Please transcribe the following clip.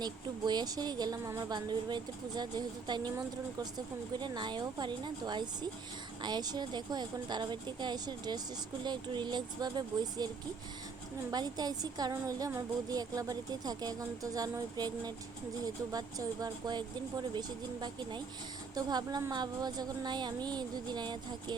একটু বইয়া সেরে গেলাম। আমার বান্ধবীর বাড়িতে পূজা যেহেতু, তাই নিমন্ত্রণ করছে ফোন করে, না আয়াও পারি না, তো আইসি। আয়াসের দেখো এখন তারা বাড়ি থেকে আইসে ড্রেস স্কুলে একটু রিল্যাক্সভাবে বইছি আর কি। বাড়িতে আইছি কারণ হইলে আমার বৌদি একলা বাড়িতেই থাকে, এখন তো জানোই প্রেগনেন্ট যেহেতু বাচ্চা হইবার কয়েকদিন পরে, বেশি দিন বাকি নাই। তো ভাবলাম মা বাবা যখন নাই আমি দুদিন আয়া থাকি।